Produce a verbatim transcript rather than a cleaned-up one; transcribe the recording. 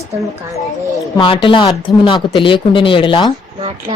కానజేయండి. మాటల అర్థము నాకు తెలియకుండిన ఎడల. మాటల.